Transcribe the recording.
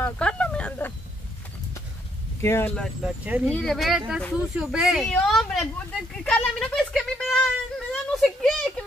Carla me anda. ¿Qué a la Cheli? Mire, ve, está sucio, ve. Sí, hombre, Carla, mira, pues que a mí me da no sé qué, que